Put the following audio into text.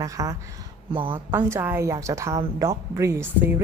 นะคะ หมอตั้งใจอยากจะทำ Dog Breed Series.